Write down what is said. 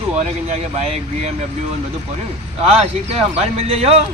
ઓરે કે bike, BMW બધું પડ્યું. હા, શીખે સંભાળી મેળ લેજો.